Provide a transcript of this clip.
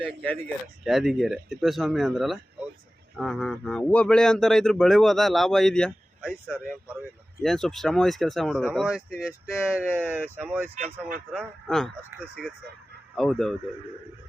ಕ್ಯಾದಿಗೆರೆ. ಕ್ಯಾದಿಗೆರೆ ತಿಪ್ಪೇಸ್ವಾಮಿ ಅಂದ್ರಲ್ಲ? ಹೌದು ಸರ್. ಹಾಂ, ಹೂವು ಬೆಳೆ ಅಂತ ರೈತರು ಬೆಳೆಯುವುದ ಲಾಭ ಇದೆಯಾ? ಐತೆ ಸರ್, ಏನು ಪರವಾಗಿಲ್ಲ. ಏನು ಸ್ವಲ್ಪ ಶ್ರಮ ವಹಿಸಿ ಕೆಲಸ ಮಾಡ್ಬೇಕು. ಶ್ರಮ ವಹಿಸ್ತೀವಿ, ಎಷ್ಟೇ ಶ್ರಮ ವಹಿಸಿ ಕೆಲಸ ಮಾಡ್ತಾರ ಅಷ್ಟು ಸಿಗುತ್ತೆ ಸರ್. ಹೌದೌದು.